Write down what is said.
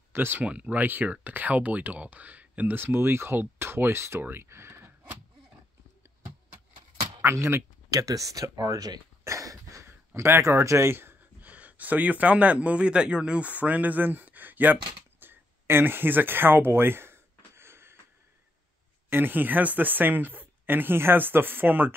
This one right here, the cowboy doll, in this movie called Toy Story. I'm gonna get this to RJ. I'm back, RJ. So you found that movie that your new friend is in? Yep. And he's a cowboy. And he has the same... And he has the former